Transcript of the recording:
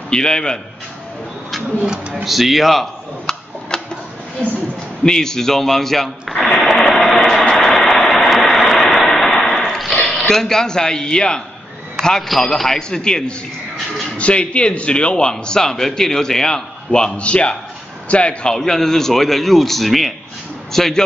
11，11号，逆时钟方向，跟刚才一样，它考的还是电子，所以电子流往上，比如电流怎样往下，在考卷就是所谓的入纸面，所以你就。